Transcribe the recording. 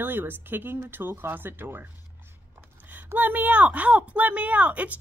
Billy was kicking the tool closet door. Let me out! Help! Let me out! It's